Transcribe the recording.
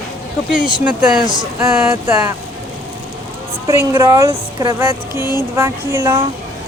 Kupiliśmy też te spring rolls, krewetki 2 kilo.